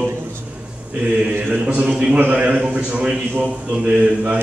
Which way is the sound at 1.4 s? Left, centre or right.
Right.